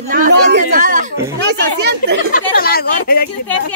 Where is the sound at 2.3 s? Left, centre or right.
Left.